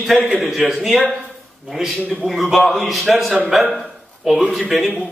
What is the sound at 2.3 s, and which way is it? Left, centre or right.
Speech, centre.